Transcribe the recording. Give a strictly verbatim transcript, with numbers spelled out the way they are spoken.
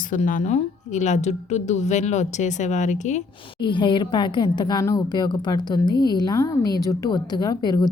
ఇలా జుట్టు దువ్వెనలో వచ్చేసేవారికి ఈ హెయిర్ ప్యాక్ ఎంతగానో ఉపయోగపడుతుంది. ఇలా మీ జుట్టు ఒత్తుగా పెరుగుతుంది.